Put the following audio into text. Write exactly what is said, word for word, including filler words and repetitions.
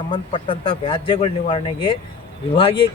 ಸಂಬಂಧಪಟ್ಟಂಥ ವ್ಯಾಜ್ಯಗಳ ನಿವಾರಣೆಗೆ ವಿಭಾಗೀಯ.